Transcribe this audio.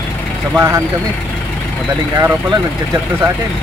Samahan kami. Madaling araw pala, nagchat-chat na sa akin.